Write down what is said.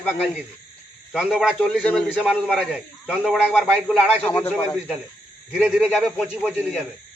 বা কালচিতে চন্দ্রবড়া 40 ml বিষে মানুষ মারা যায়। চন্দ্রবড়া একবার বাইট করলে 250-300 ml বিষ ঢালে, ধীরে ধীরে যাবে, পচি পচি যাবে।